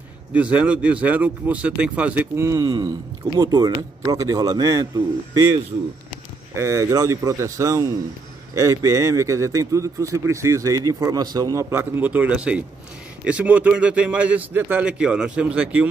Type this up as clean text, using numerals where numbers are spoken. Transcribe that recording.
Dizendo o que você tem que fazer com o motor, né? Troca de rolamento, peso, grau de proteção, RPM, quer dizer, tem tudo que você precisa aí de informação numa placa de motor dessa aí. Esse motor ainda tem mais esse detalhe aqui, ó. Nós temos aqui.